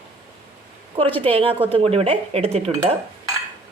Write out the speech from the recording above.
കുറച്ച് തേങ്ങാക്കൊത്തും കൂടി ഇവിടെ എടുത്തിട്ടുണ്ട്.